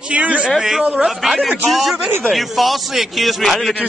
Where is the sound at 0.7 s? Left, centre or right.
Centre.